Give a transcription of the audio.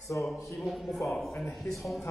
So he moved out, and his hometown.